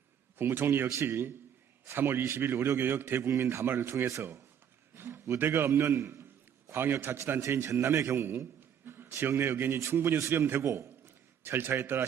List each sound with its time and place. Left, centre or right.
0.3 s a man's voice: right
3.7 s a man's voice: right
4.9 s a sound: right
5.4 s a man's voice: right
5.9 s a man's voice: right
6.7 s a man's voice: right
10.2 s a man's voice: right
10.4 s a man's voice: right
11.0 s a sound: right